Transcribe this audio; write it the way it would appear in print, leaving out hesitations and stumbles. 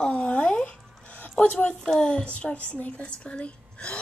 Oh, it's worth the striped snake. That's funny.